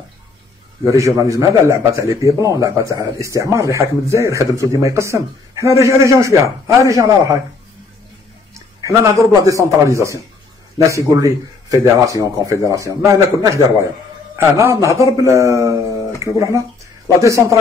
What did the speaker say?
Le régionalisme هذا لعبه تاع les pieds blancs، لعبه تاع الاستعمار اللي حاكم الجزائر، خدمته ديما يقسم. حنا région واش بها؟ ها région على روحك. حنا نهضروا ب la décentralisation. الناس يقول لي fédération، confédération، ما كناش des royaumes. أنا نهضر بلا كيما نقولوا حنا la décentralisation.